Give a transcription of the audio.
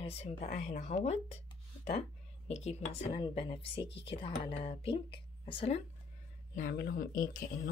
نرسم بقى هنا اهوت ده، نجيب مثلا بنفسجي كده على pink مثلا، نعملهم إيه كأنهم.